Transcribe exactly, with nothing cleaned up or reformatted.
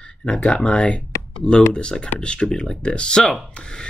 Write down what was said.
And I've got my load that's like kind of distributed like this. So